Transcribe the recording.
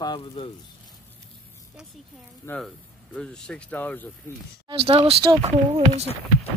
Five of those. Yes, you can. No, those are $6 a piece. Guys, that was still cool. It was.